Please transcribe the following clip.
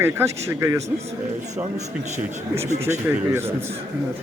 Kaç kişilik veriyorsunuz? Şu an 3000 kişilik. 3000 kişilik veriyorsunuz. Evet.